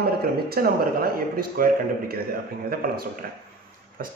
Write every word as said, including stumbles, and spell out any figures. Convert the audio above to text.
இருக்கிற மிச்ச நம்பருக்கெல்லாம் எப்படி ஸ்கொயர் கண்டுபிடிக்கிறது அப்படிங்கிறத இப்போ நான் சொல்கிறேன். ஃபஸ்ட்.